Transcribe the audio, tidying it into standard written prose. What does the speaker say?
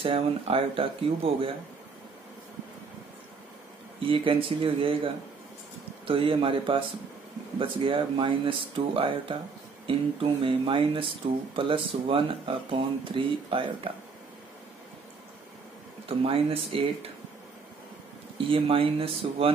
7 iota cube हो गया, ये कैंसिल हो जाएगा, तो ये हमारे पास बच गया -2 आयोटा इंटू में -2 plus 1/3 iota, तो -8, ये -1।